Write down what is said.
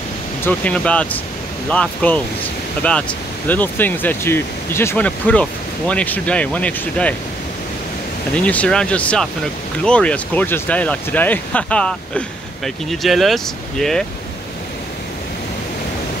I'm talking about life goals, about little things that you just want to put off for one extra day, one extra day. And then you surround yourself in a glorious, gorgeous day like today. Making you jealous, yeah.